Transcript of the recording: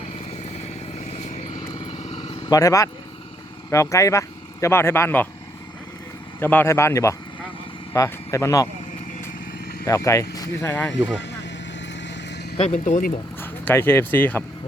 บ่าวไทยบ้าน ไปเอาไก่ปะเจ้าบ่าวไทยบ้านบ่ เจ้าบ่าวไทยบ้านอยู่บ่ ไปไทยบ้านนอก ไปเอาไก่ อยู่ใส่ไอ้ อยู่ผม ไก่เป็นตัวนี่บ่ ไก่ KFC ครับ